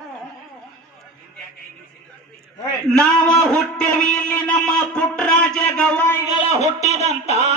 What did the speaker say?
ನಾವ ಹುಟ್ಟೇವಿ ಇಲ್ಲಿ ನಮ್ಮ ಪುಟ್ಟರಾಜ ಗವಾಯಿಗಳ ಹುಟ್ಟಿದಂತ.